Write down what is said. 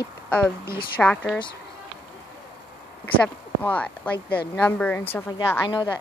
Of these tractors, except, well, like the number and stuff like that. I know that.